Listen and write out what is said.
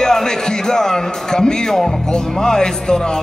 Ja neki dan kamion kod majstora.